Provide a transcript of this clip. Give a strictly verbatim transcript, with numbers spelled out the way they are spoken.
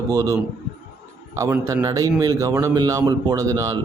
போதும் அவன் தன் நடையின் மேல் கவனமில்லாமல் போனதினால்.